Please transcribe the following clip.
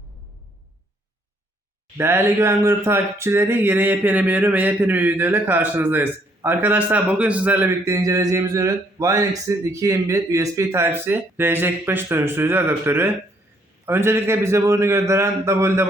Değerli Güven Grup takipçileri, yine yepyeni bir ürün ve yepyeni bir video ile karşınızdayız. Arkadaşlar, bugün sizlerle birlikte inceleyeceğimiz ürün Winix'in 2.21 USB Type-C RJ45 dönüştürücü adaptörü. Öncelikle bize bu ürünü gönderen